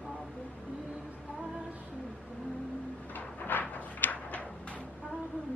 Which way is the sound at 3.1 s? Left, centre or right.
Left.